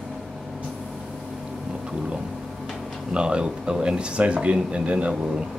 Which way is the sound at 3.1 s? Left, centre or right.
Centre.